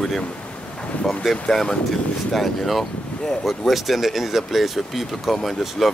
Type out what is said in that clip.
With him from them time until this time, you know. Yeah. But Westende is a place where people come and just love.